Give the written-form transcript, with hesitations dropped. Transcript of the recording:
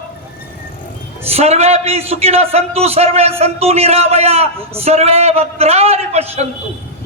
सर्वेपि सुखिनः सन्तु, सर्वे सन्तु निरामया, सर्वे भद्राणि पश्यन्तु.